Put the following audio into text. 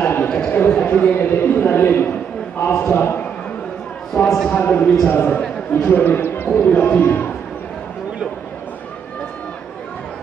Katika lugha ya Kigeni, the inner lane after first 100 meters, ikiwa ni kundi la pili.